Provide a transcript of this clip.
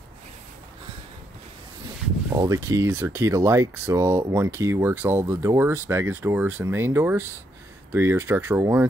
All the keys are keyed alike, so one key works all the doors, baggage doors and main doors. 3-year structural warranty.